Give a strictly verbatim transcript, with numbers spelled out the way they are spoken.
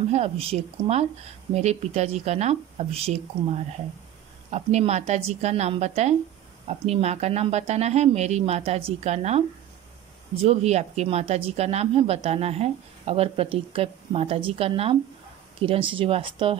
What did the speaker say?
है अभिषेक कुमार। मेरे पिताजी का नाम अभिषेक कुमार है। अपने माताजी का नाम बताएं। अपनी माँ का नाम बताना है। मेरी माताजी का नाम, जो भी आपके माताजी का नाम है बताना है। अगर प्रतीक के माताजी का नाम किरण श्रीवास्तव।